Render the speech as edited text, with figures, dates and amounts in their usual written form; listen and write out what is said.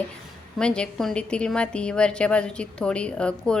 म्हणजे कुंडीतील माती ही वरच्या बाजूची थोडी कोरडी.